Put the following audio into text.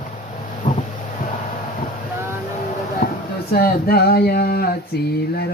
Saddhāya sīla.